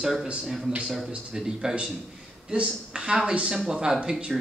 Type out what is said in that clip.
Surface and from the surface to the deep ocean. This highly simplified picture.